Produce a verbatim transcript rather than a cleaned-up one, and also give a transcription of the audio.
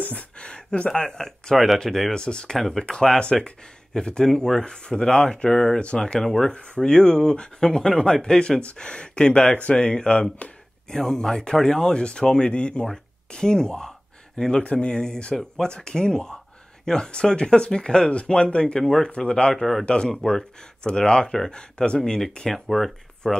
This, I, I, sorry, Doctor Davis, this is kind of the classic, if it didn't work for the doctor, it's not gonna work for you. One of my patients came back saying, um, you know, my cardiologist told me to eat more quinoa. And he looked at me and he said, what's a quinoa? You know, so just because one thing can work for the doctor or doesn't work for the doctor doesn't mean it can't work for